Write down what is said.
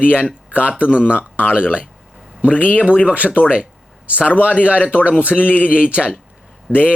ചെയ്യാൻ കാത്തുനിന്ന ആളുകളെ. മൃഗീയ ഭൂരിപക്ഷത്തോടെ സർവാധികാരത്തോടെ മുസ്ലിം ലീഗ് ജയിച്ചാൽ ദേ.